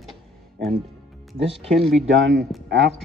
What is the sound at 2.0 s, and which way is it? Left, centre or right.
Speech, right.